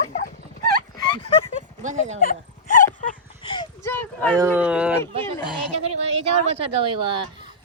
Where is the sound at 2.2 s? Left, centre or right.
Left.